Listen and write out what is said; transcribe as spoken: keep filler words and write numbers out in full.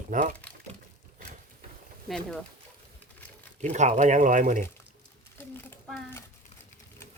เนาะ แม่นใช่บ่ กินข้าวก็ยังลอยมื้อนี่ กินกับปลา